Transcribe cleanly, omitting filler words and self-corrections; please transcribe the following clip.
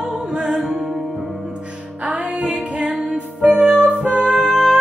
Moment I can feel.